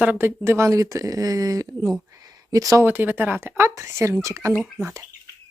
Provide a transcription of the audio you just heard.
Зараз буде диван ну, відсовувати і витирати. От, сірунчик, ану, нате.